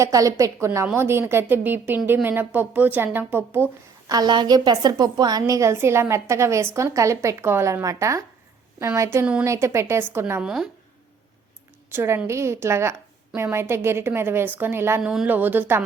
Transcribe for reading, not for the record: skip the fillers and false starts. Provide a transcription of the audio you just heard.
కలిపి పెట్టుకున్నాము. దీనికైతే బియ్యపిండి, మినపప్పు, శనగపప్పు, అలాగే పెసరపప్పు అన్నీ కలిసి ఇలా మెత్తగా వేసుకొని కలిపి పెట్టుకోవాలన్నమాట. మేమైతే నూనె అయితే పెట్టేసుకున్నాము. చూడండి, ఇట్లాగా మేమైతే గెరిటి మీద వేసుకొని ఇలా నూనెలో వదులుతాం.